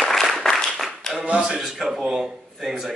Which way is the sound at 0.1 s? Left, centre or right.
Centre.